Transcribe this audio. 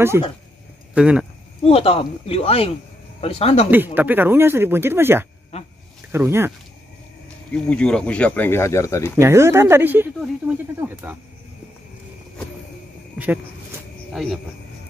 Masih. Leungeunna. Wah, tah ieu aing. Kali sandang. Dih, tapi karunya sih dipuncit Mas ya? Hah? Karunya. Ieu bujur aku siap yang dihajar tadi. Ya heuh tadi sih. Itu mancitnya tuh. Eta. Buset. Aing apa?